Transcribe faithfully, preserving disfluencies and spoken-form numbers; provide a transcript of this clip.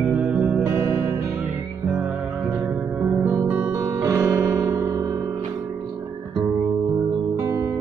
(no speech)